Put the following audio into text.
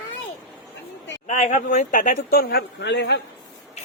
ได้ครับตรงนี้ตัดได้ทุกต้นครับมาเลยครับ